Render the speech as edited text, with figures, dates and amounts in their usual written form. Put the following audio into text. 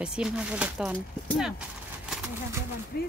ไปซิมเฮาคนละตอน I have that one, please.